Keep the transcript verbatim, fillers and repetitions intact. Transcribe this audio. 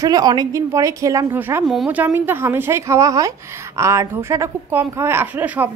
আসলে অনেক দিন পরে খেলাম ধোসা। মোমো চাউমিন তো হামেশাই খাওয়া হয়, আর ধোসাটা খুব কম খাওয়া হয়। আসলে সব।